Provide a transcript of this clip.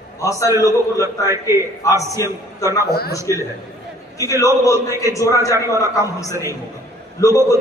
बहुत सारे लोगों को लगता है कि आरसीएम करना बहुत मुश्किल है, क्योंकि लोग बोलते हैं कि जोरा जारी वाला काम हमसे नहीं होगा। लोगों को।